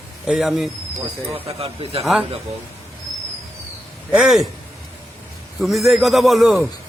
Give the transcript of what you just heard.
এই আমি, হ্যাঁ? এই তুমি যে এই কথা বলো।